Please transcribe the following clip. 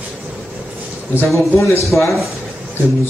Nous avons bon espoir que nous